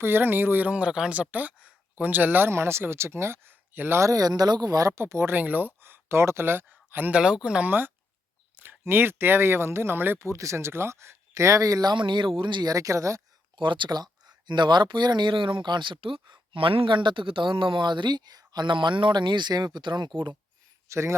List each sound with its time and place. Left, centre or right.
0.0 s speech: right
4.1 s speech: right
5.4 s speech: right
7.4 s speech: centre
7.7 s speech: right
8.6 s a sound: right
8.9 s speech: right
11.9 s speech: right
12.6 s speech: right
13.6 s speech: right
20.8 s speech: right